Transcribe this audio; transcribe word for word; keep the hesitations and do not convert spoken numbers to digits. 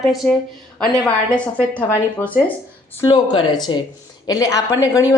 આપે છે અને વાળને સફેદ થવાની પ્રોસેસ સ્લો કરે છે. એટલે આપણને ઘણી.